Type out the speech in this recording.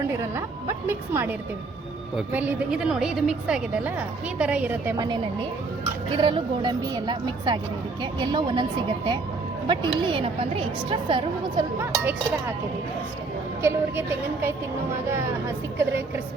ಇರಲ್ಲ, but mix ಮಾಡಿರ್ತೀವಿ. Well, ಇದು ನೋಡಿ, ಇದು ಮಿಕ್ಸ್ ಆಗಿದೆಲ್ಲ, ಈ ಥರ ಇರುತ್ತೆ ಮನೆಯಲ್ಲಿ. ಇದರಲ್ಲೂ ಗೋಡಂಬಿ ಎಲ್ಲ ಮಿಕ್ಸ್ ಆಗಿದೆ. ಇದಕ್ಕೆ ಎಲ್ಲೋ ಒಂದೊಂದು ಸಿಗುತ್ತೆ. ಬಟ್ ಇಲ್ಲಿ ಏನಪ್ಪ ಅಂದರೆ ಎಕ್ಸ್ಟ್ರಾ ಸರ್ವ್ ಸ್ವಲ್ಪ ಎಕ್ಸ್ಟ್ರಾ ಹಾಕಿದ್ದೀವಿ ಅಷ್ಟೇ. ಕೆಲವ್ರಿಗೆ ತೆಂಗಿನಕಾಯಿ ತಿನ್ನುವಾಗ ಸಿಕ್ಕಿದ್ರೆ ಕ್ರಿಸ್ಪಿ.